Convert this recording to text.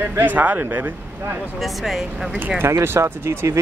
He's hiding, baby. This way, over here. Can I get a shout out to GTV?